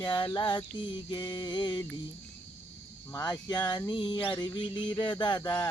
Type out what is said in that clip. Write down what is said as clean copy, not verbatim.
ती गेली, माशानी अरविली र दादा.